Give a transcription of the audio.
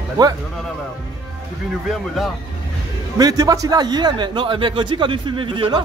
Ouais. La, la, la, la. Depi nou ouver, mo la. Me to pa ti la yer, me non, merkredi kan nou filme video la.